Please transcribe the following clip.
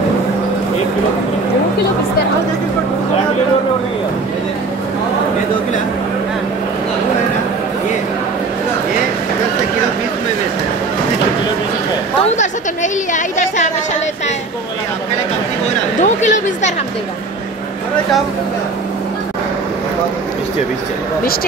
1 kilo 2 kilo 20 dirham। ये 2 kilo वो है ना, ये उधर से किलो 20 में बेचते हैं। किलो 20 रुपए। तो उधर से तो नहीं लिया, इधर से हमेशा लेता है। आपके लिए कम से हो रहा है। 2 किलो 20 दिरहाम देगा। 20।